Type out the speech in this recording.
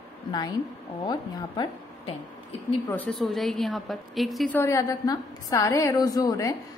9 और यहाँ पर 10। इतनी प्रोसेस हो जाएगी यहाँ पर। एक चीज और याद रखना, सारे एरोज जो हो रहे हैं।